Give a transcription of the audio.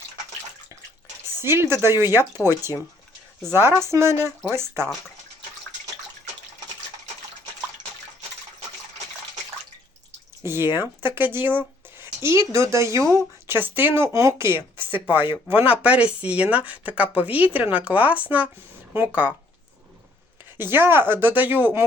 Сіль додаю я потім. Зараз в мене ось так. Є таке діло. І додаю частину муки, всипаю. Вона пересіяна, така повітряна, класна мука. Я додаю